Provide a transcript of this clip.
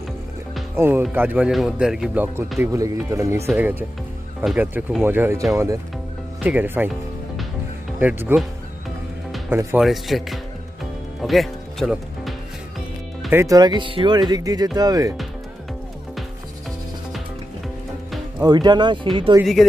ও কাজ বাজের মধ্যে আর কি ব্লগ করতেই ভুলে গেছি, তোরা মিস হয়ে গেছে। কালকে রাত্রে খুব মজা হয়েছে আমাদের। ঠিক আছে, fine, let's go, মানে ফরেস্ট ট্রেক। ওকে চলো। এই তোরা কি শিওর এদিক দিয়ে যেতে হবে? ওইটা না, সিঁড়ি তো ওইদিকে।